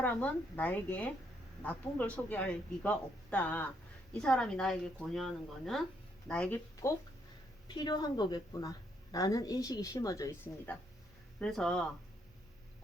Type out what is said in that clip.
사람은 나에게 나쁜 걸 소개할 리가 없다. 이 사람이 나에게 권유하는 거는 나에게 꼭 필요한 거겠구나 라는 인식이 심어져 있습니다. 그래서.